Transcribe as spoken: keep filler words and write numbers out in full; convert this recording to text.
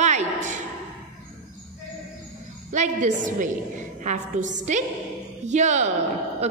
White. Like this way. Have to stick here.